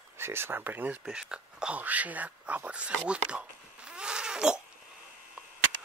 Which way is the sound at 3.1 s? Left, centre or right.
Centre.